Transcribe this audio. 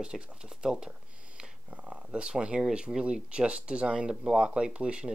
Of the filter. This one here is really just designed to block light pollution.